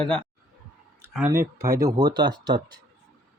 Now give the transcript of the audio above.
अनेक फायदे होत असतात.